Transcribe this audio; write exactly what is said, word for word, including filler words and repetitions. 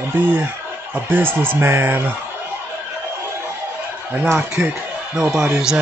And be a businessman and not kick nobody's ass.